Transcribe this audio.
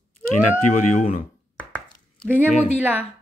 È inattivo di 1. Veniamo di là.